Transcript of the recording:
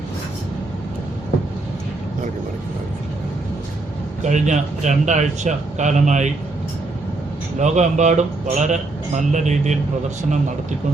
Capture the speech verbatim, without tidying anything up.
കഴിഞ്ഞ രണ്ടാഴ്ച കാലമായി ലോകമെമ്പാടും വളരെ നല്ല രീതിയിൽ പ്രദർശനം നടത്തിക്കൊണ്ട്.